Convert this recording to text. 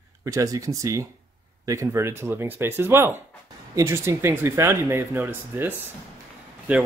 which, as you can see, they converted to living space as well. Interesting things we found, you may have noticed this. There